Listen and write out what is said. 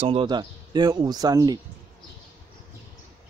中州站，因为530。